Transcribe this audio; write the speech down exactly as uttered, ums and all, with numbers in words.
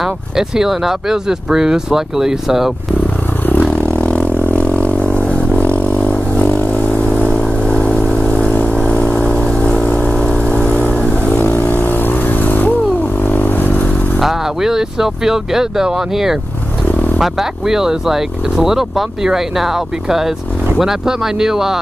It's healing up. It was just bruised, luckily, so. Woo. Uh, wheelies still feel good though on here. My back wheel is like, it's a little bumpy right now because when I put my new uh,